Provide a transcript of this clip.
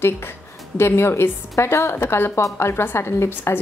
Demure is better. The Colourpop Ultra Satin Lips, as